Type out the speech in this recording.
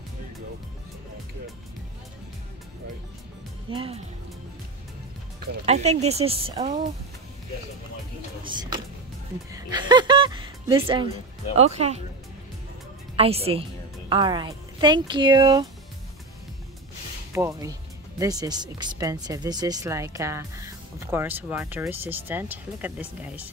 There you go. Something like that. Right. Yeah. I think this is, oh. This are, okay. I see. All right. Thank you. Boy, this is expensive. This is like, of course, water resistant. Look at this, guys.